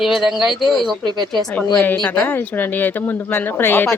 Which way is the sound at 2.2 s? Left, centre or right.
Left.